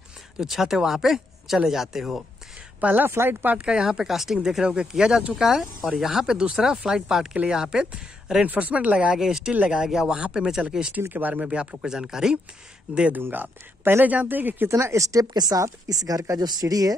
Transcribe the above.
जो छत है वहाँ पे चले जाते हो। पहला फ्लाइट पार्ट का यहाँ पे कास्टिंग देख रहे हो कि किया जा चुका है और यहाँ पे दूसरा फ्लाइट पार्ट के लिए यहाँ पे रेनफोर्समेंट लगाया गया, स्टील लगाया गया। वहाँ पे मैं चल के स्टील के बारे में भी आप लोग को जानकारी दे दूंगा। पहले जानते हैं कि कितना स्टेप के साथ इस घर का जो सीढ़ी है।